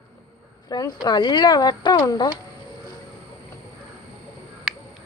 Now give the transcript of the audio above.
Friends, നല്ല വെട്ടമുണ്ട്.